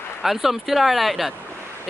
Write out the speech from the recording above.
And some still are like that.